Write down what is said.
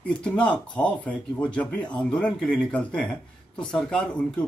इतना खौफ है कि वो जब भी आंदोलन के लिए निकलते हैं तो सरकार उनके।